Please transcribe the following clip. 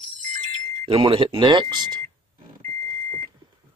Then I'm going to hit next.